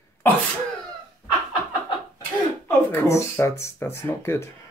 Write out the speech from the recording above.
Of course. That's not good.